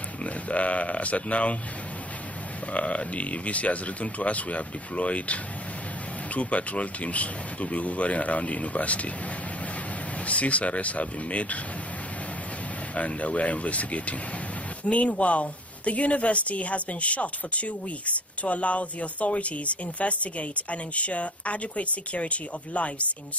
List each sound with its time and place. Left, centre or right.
0.2 s a woman's voice: left
2.7 s a woman's voice: left
10.2 s a woman's voice: left
12.9 s a woman's voice: left